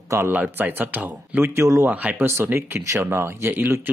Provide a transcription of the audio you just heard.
Còn lợi chạy sát trầu. Lưu chu lùa Hypersonic Kinchel nó giờ ít lưu chu.